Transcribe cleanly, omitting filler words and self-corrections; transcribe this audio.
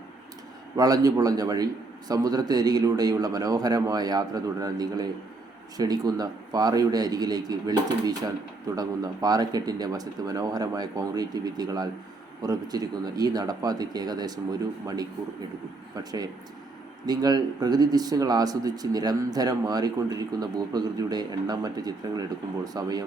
വളഞ്ഞു പുളഞ്ഞ വഴി സമുദ്രത്തിനരികിലൂടെയുള്ള മനോഹരമായ യാത്ര തുടരാൻ നിങ്ങളെ ക്ഷണിക്കുന്ന പാറയുടെ അരികിലേക്ക് വെളിച്ചം വീശാൻ തുടങ്ങുന്ന പാറക്കെട്ടിന്റെ വശത്ത് മനോഹരമായ കോൺക്രീറ്റ് ഭിത്തികളാൽ ഉറപ്പിച്ചിരിക്കുന്ന ഈ നടപ്പാതയ്ക്ക് ഏകദേശം ഒരു മണിക്കൂർ എടുക്കും. പക്ഷേ നിങ്ങൾ പ്രകൃതി ദൃശ്യങ്ങൾ ആസ്വദിച്ച് നിരന്തരം മാറിക്കൊണ്ടിരിക്കുന്ന ഭൂപ്രകൃതിയുടെ എണ്ണമറ്റ ചിത്രങ്ങൾ എടുക്കുമ്പോൾ സമയം.